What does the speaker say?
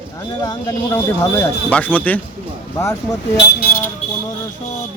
ধানের আমদানি মোটামুটি ভালোই আছে। বাসমতি? বাসমতি আপনার 1500।